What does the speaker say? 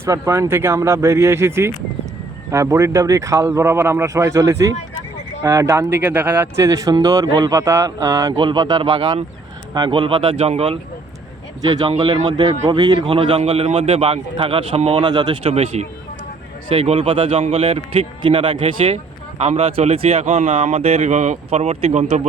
Spot point থেকে আমরা বেরিয়ে এসেছি। বুড়ির ডাবরি খাল বরাবর আমরা সবাই চলেছি। ডান দিকে দেখা যাচ্ছে যে সুন্দর গোলপাতার বাগান, গোলপাতার জঙ্গল। যে জঙ্গলের মধ্যে, গভীর ঘন জঙ্গলের মধ্যে বাঘ থাকার সম্ভাবনা যথেষ্ট বেশি। সেই গোলপাতা জঙ্গলের ঠিক কিনারা ঘেঁষে আমরা চলেছি এখন আমাদের পরবর্তী গন্তব্য।